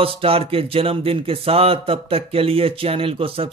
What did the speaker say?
Star के जन्मदिन के साथ। तब तक के लिए चैनल को।